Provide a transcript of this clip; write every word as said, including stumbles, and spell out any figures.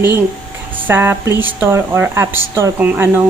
Link sa Play Store or App Store kung anong.